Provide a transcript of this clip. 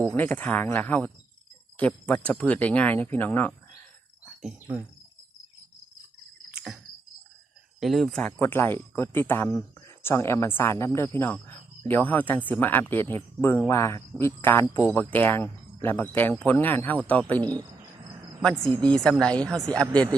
ลูกในกระถางแล้วเฮา เก็บวัชพืชได้ง่ายนะพี่น้องเนาะ นี่เบิ่ง อ่ะ อย่าลืมฝากกดไลค์กดติดตามช่องแอมบันซานนำเด้อพี่น้อง เดี๋ยวเฮาจังสิมาอัปเดตให้เบิ่งว่าวิการปลูกบักแตงและบักแตงผลงานเฮาต่อไปนี้ มันสิดีส่ำใดเฮาสิอัปเดต